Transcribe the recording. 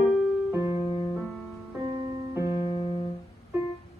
(no speech)